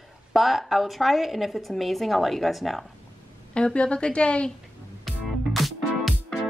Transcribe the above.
But I will try it, and if it's amazing, I'll let you guys know. I hope you have a good day.